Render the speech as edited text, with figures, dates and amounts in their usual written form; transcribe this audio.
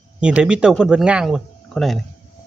Nhìn thấy bít tông con vân ngang luôn con này này.